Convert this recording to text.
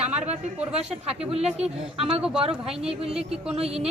আমার বাপি প্রবাসে থাকে বললে কি আমাকে বড় ভাই নেই বললে কি কোনো ই নেই?